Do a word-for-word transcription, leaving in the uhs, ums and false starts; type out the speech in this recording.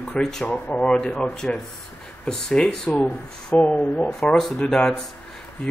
Creature or the objects per se. So for for us to do that,